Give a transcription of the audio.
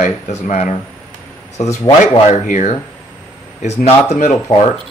Doesn't matter. So this white wire here is not the middle part.